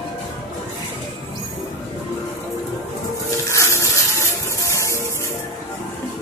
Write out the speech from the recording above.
(no speech)